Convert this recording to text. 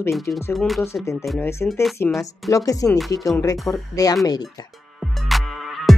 21 segundos 79 centésimas, lo que significa un récord de América.